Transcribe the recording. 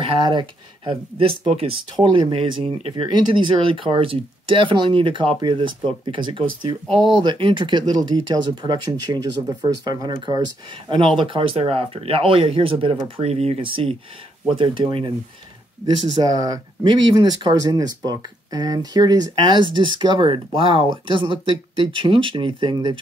Haddock have this book is totally amazing. If you're into these early cars, you definitely need a copy of this book because it goes through all the intricate little details and production changes of the first 500 cars and all the cars thereafter. Yeah, oh yeah, here's a bit of a preview. You can see what they're doing, and this is maybe even this car's in this book. And here it is as discovered. Wow, it doesn't look like they changed anything.